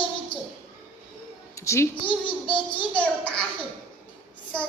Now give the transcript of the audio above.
देवीचे. जी. जी विद्येची देवता आहे.